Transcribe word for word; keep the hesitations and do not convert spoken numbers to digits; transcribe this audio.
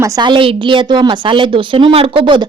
ಮಸಾಲೆ ಇಡ್ಲಿ ಅಥವಾ ಮಸಾಲೆ ದೋಸೆನೂ ಮಾಡ್ಕೋಬಹುದು.